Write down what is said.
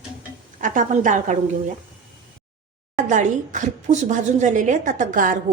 आता आपण डाळ काढून घेऊया. डाळी खरपूस भाजून झालेले आहेत, आता गार हो.